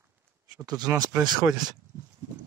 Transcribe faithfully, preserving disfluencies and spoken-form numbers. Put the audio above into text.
Что тут у нас происходит?